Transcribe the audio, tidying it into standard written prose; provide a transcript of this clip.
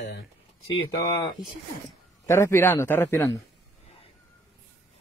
Sí, estaba... Está respirando, está respirando.